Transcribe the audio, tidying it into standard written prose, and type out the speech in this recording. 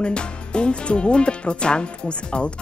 Und zu 100% aus Altbau.